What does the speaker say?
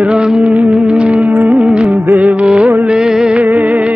රන් දෙවොලේ.